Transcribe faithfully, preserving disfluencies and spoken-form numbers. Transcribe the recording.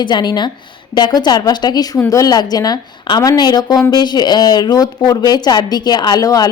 জানি না। দেখো চারপাশটা কি সুন্দর লাগছে না? আমার না এরকম বেশ রোদ পড়বে, চারদিকে আলো আলো।